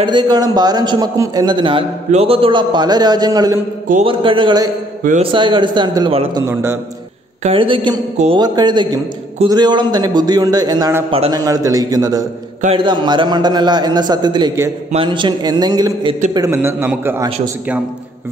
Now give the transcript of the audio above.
കഴുതയെക്കാളും ഭാരം ചുമക്കും എന്നതിനാൽ ലോകത്തുള്ള പല രാജ്യങ്ങളിലും കോവർ കഴുതകളെ വ്യാവസായിക അടിസ്ഥാനത്തിൽ വളർത്തുന്നുണ്ട്. കഴുതയ്ക്കും കോവർ കഴുതയ്ക്കും കുതിരയോളം തന്നെ ബുദ്ധിയുണ്ട് എന്നാണ് പഠനങ്ങൾ തെളിയിക്കുന്നത്. കഴുത മരമണ്ടനല്ല എന്ന സത്യത്തിലേക്ക് മനുഷ്യൻ എന്നെങ്കിലും എത്തിപ്പെടുമെന്ന് നമുക്ക് ആശ്വസിക്കാം.